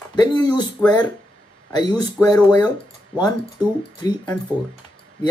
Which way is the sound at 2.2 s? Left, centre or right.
Centre.